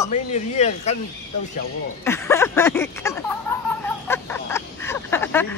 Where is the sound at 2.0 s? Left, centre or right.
Centre.